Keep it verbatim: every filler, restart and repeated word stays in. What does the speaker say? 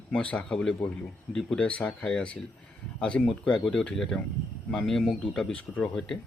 মই চাহ খাবলৈ বহিলোঁ। দীপুদাই চাহ খায়ে আছিল। আজি মোতকৈ আগতে উঠিলে তেওঁ। মামীয়ে মোক দুটা বিস্কুটৰ সৈতে।